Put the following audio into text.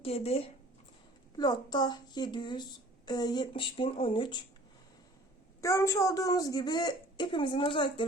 7, lotta 770.013. Görmüş olduğunuz gibi ipimizin özellikleri.